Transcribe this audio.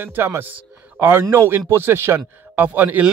Thomas are now in possession of an